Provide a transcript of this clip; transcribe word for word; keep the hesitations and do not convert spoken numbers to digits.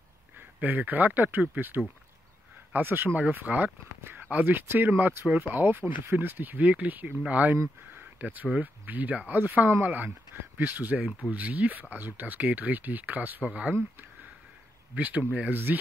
Welcher Charaktertyp bist du? Hast du schon mal gefragt? Also ich zähle mal zwölf auf und du findest dich wirklich in einem der zwölf wieder. Also fangen wir mal an. Bist du sehr impulsiv? Also das geht richtig krass voran. Bist du mehr